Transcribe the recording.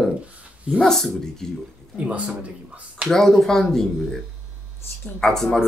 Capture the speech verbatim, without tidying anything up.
今すぐできるよね。今すぐできます。クラウドファンディングで集まる。